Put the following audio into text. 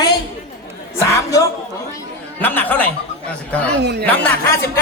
3 ยก น้ำหนักเท่าไหร่ 59 น้ำหนัก